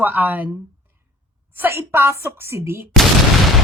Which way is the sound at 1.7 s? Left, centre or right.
Right.